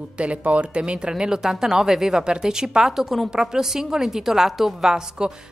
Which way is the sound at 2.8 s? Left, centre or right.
Centre.